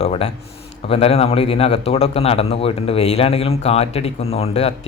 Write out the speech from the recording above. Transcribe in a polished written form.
ഇവിടെ. അപ്പോൾ എന്തായാലും നമ്മൾ ഇതിനകത്തൂടെ ഒക്കെ നടന്നു പോയിട്ടുണ്ട്. വെയിലാണെങ്കിലും കാറ്റടിക്കുന്നതുകൊണ്ട്.